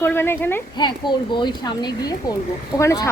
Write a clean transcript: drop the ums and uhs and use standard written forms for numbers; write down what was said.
করবেন এখানে? হ্যাঁ করবো, ওই সামনে গিয়ে করবো। ওখানে।